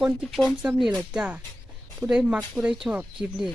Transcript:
ป่นจิโปมส่ำนี้ล่ะจ้า ผู้ใดมักผู้ใดชอบคลิปนี้